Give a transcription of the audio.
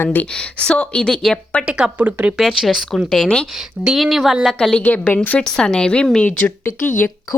So ఇది ఎప్పటికప్పుడు prepare చేసుకుంటేనే దీనివల్ల కలిగే బెనిఫిట్స్ అనేవి మీ జుట్టుకి ఎక్కువ.